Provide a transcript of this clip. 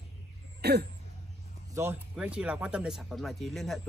Rồi, quý anh chị là quan tâm đến sản phẩm này thì liên hệ.